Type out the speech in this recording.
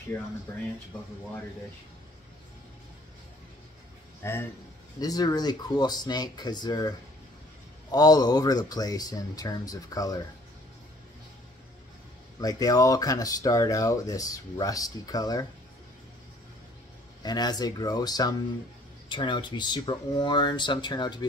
Here on the branch above the water dish. And this is a really cool snake because they're all over the place in terms of color. Like, they all kind of start out this rusty color. And as they grow, some turn out to be super orange, some turn out to be